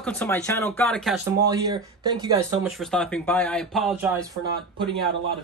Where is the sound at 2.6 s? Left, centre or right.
Centre.